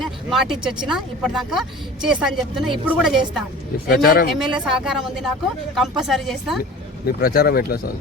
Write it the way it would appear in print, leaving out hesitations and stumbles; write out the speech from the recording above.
మాట ఇచ్చి వచ్చిన ఇప్పటిదాకా చేస్తా అని చెప్తున్నా, ఇప్పుడు కూడా చేస్తా. ఎమ్మెల్యే సహకారం ఉంది నాకు, కంపల్సరీ చేస్తా. మీ ప్రచారం ఎట్లా సార్?